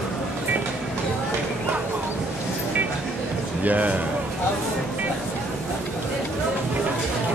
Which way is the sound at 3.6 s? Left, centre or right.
Right.